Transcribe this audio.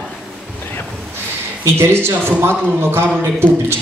Interzicerea fumatului în localurile publice.